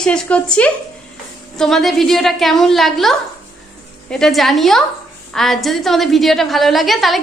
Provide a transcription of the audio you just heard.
শেষ করছি। তোমাদের ভিডিওটা কেমন লাগলো এটা জানিও, আর যদি তোমাদের ভিডিওটা ভালো লাগে তাহলে।